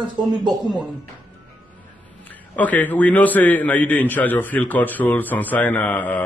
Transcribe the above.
Owe mi bɔku mɔni. Oke, wi no se na yu de in chaj ɔf Hill Court Road, sɔmsay na